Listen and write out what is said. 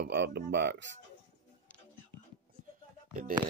Out the box. And then